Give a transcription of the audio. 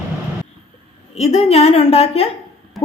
ഇത് ഞാൻ ഉണ്ടാക്കിയ.